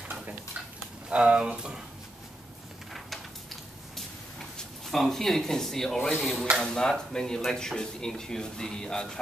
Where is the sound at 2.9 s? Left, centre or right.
Centre.